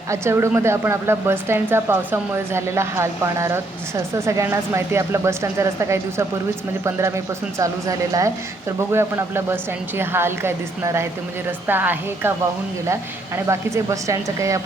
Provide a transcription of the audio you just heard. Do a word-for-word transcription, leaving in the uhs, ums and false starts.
आजच्या व्हिडिओमध्ये आपण आपला बसस्टँडचा पावसामुळे झालेला हाल पाहणार आहोत. जसं सगळ्यांनाच माहिती आहे, आपला बसस्टँडचा रस्ता काही दिवसापूर्वीच म्हणजे पंधरा मेपासून चालू झालेला आहे. तर बघूया आपण आपल्या बसस्टँडची हाल काय दिसणार आहे ते, म्हणजे रस्ता आहे का वाहून गेला आणि बाकीचे बसस्टँडचं काही.